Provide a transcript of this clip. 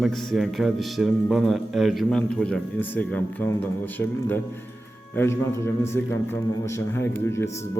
İsteyen kardeşlerim bana Ercüment Hocam Instagram kanalından ulaşabilirler. Ercüment Hocam Instagram kanalına ulaşan herkese ücretsiz.